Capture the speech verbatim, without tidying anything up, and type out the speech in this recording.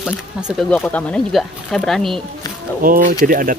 Masuk ke Gua Kota Mana juga saya berani. Gitu. Oh, jadi ada.